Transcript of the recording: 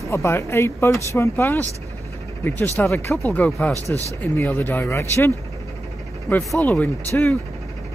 About 8 boats went past. We just had a couple go past us in the other direction. We're following two.